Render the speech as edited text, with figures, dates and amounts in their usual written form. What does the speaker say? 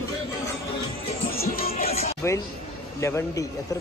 Mobile 11D എത്ര?